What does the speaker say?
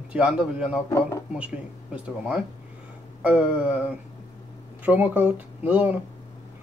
De andre vil jeg nok godt, måske, hvis det var mig. Promo code nedenunder.